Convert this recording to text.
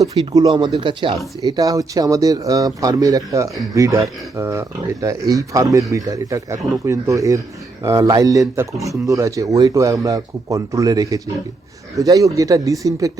ফিডগুলো আমাদের কাছে আসছে। এটা হচ্ছে আমাদের ফার্মের একটা ব্রিডার, এটা এই ফার্মের ব্রিডার। এটা এখনও পর্যন্ত এর লাইন লেন্থটা খুব সুন্দর আছে, ওয়েটও আমরা খুব কন্ট্রোলে রেখেছি একে। তো যাই হোক, যেটা ডিসইনফেক্ট।